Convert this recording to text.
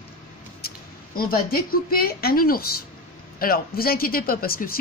On va découper un nounours. Alors, vous inquiétez pas, parce que si